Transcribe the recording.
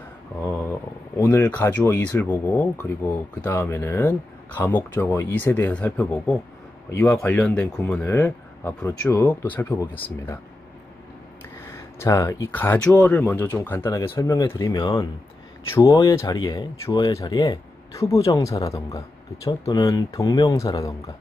오늘 가주어 it을 보고 그리고 그 다음에는 가목적어 it에 대해서 살펴보고 이와 관련된 구문을 앞으로 쭉 또 살펴보겠습니다. 자, 이 가주어를 먼저 좀 간단하게 설명해 드리면 주어의 자리에 to부정사라던가, 그쵸? 또는 동명사라던가.